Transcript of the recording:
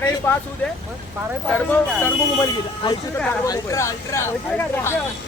Pass होऊ दे. Turbo turbo mobile गेला. Ultra ultra.